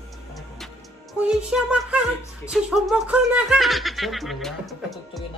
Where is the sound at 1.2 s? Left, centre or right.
Centre.